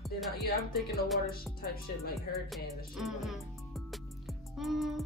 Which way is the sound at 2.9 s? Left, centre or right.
Centre.